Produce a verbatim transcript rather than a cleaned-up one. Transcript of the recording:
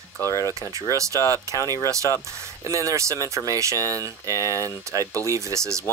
Colorado Country Rest Stop, County Rest Stop, and then there's some information, and I believe this is one.